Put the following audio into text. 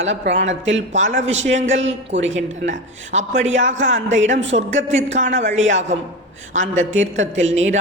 புராணத்தில் பல விஷயங்கள் கூறுகின்றன. அப்படியாக அந்த இடம் சொர்க்கத்திற்கான வழியாகும். அந்த தீர்த்தத்தில்.